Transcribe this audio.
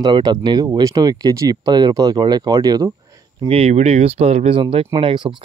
White 15, Vaishnavi KG 25 ರೂಪಾಯಿ. ಒಳ್ಳೆ quality ಇರೋದು. ನಿಮಗೆ ಈ ವಿಡಿಯೋ ಯೂಸ್ಫುಲ್ ಆದರೆ ಪ್ಲೀಸ್ ಒಂದು ಲೈಕ್ ಮಾಡಿ, ಹಾಗೆ ಸಬ್ಸ್ಕ್ರೈಬ್.